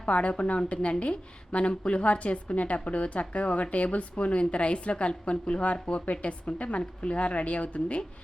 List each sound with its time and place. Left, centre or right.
0.0 s a woman's voice: left